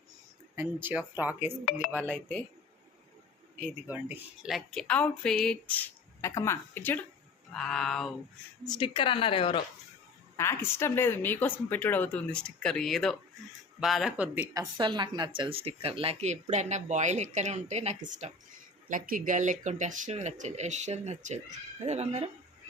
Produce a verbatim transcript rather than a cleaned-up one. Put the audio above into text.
మంచిగా ఫ్రాక్ వేసుకుంది వాళ్ళైతే. ఇదిగోండి లక్కీ అవుట్ఫిట్. లక్కమ్మ, ఇటు చూడు. వావ్, స్టిక్కర్ అన్నారు ఎవరో. నాకు ఇష్టం లేదు, మీకోసం పెట్టుడు అవుతుంది స్టిక్కర్. ఏదో బాధ కొద్ది. అస్సలు నాకు నచ్చదు స్టిక్కర్. లక్కీ ఎప్పుడైనా బాయ్ లెక్కనే ఉంటే నాకు ఇష్టం. లక్కీ గర్ల్ లెక్క ఉంటే అస్సలు నచ్చదు, అస్సలు నచ్చదు కదా బంగారం.